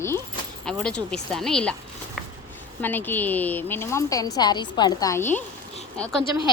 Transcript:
అవి కూడా చూపిస్తాను. ఇలా మనకి మినిమం 10 శారీస్ పడతాయి. కొంచెం.